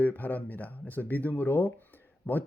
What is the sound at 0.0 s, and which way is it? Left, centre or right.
Speech, left.